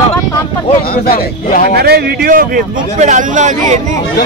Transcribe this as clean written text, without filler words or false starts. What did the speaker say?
अरे video Facebook पे डालना अभी।